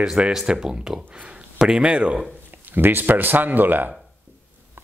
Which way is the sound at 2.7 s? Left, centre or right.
Right.